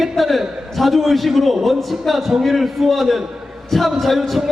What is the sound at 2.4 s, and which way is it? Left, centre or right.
A man's voice, centre.